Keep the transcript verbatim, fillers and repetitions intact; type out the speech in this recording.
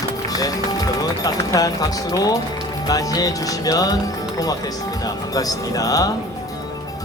네, 여러분 따뜻한 박수로 맞이해 주시면 고맙겠습니다. 반갑습니다.